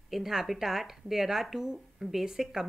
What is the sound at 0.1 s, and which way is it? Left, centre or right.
Speech, centre.